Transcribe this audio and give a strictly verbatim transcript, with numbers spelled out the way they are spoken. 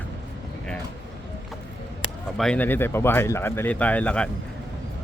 Ayan. Pabahay na ulit tayo, pabahay. Lakad na ulit tayo, lakad.